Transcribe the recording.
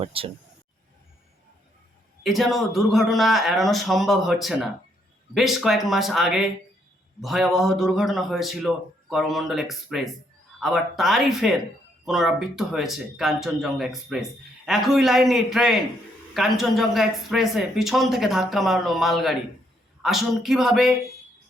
পারছেন। এ যেন দুর্ঘটনা এড়ানো সম্ভব হচ্ছে না। বেশ কয়েক মাস আগে ভয়াবহ দুর্ঘটনা হয়েছিল করমণ্ডল এক্সপ্রেস, আবার তারই ফের পুনরাবৃত্ত হয়েছে কাঞ্চনজঙ্ঘা এক্সপ্রেস। একই লাইনে ট্রেন কাঞ্চনজঙ্ঘা এক্সপ্রেসে পিছন থেকে ধাক্কা মারলো মালগাড়ি। আসুন কিভাবে